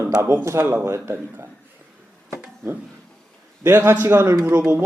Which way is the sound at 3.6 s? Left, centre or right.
Right.